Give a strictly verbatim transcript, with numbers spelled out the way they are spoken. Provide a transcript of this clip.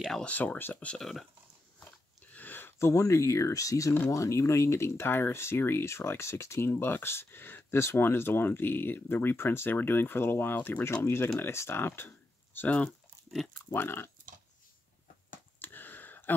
The Allosaurus episode. The Wonder Years, Season one, even though you can get the entire series for like sixteen bucks, this one is the one of the, the reprints they were doing for a little while with the original music, and then they stopped. So, eh, why not? I